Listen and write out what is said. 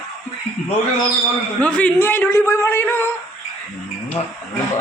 നോക്ക് നോക്ക് നോക്ക്. പിന്നെ അതിന്റെ ഉള്ളിൽ പോയി വളയണോ?